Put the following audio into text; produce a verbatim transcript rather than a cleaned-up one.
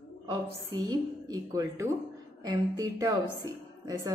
Of C equal to M theta of C.